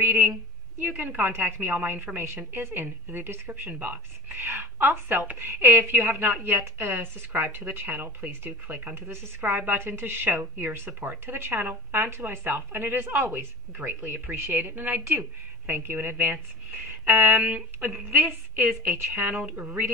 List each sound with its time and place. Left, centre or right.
0.0 s a woman's voice: right